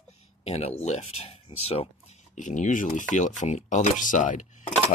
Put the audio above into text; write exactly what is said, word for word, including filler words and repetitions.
and a lift. And so you can usually feel it from the other side.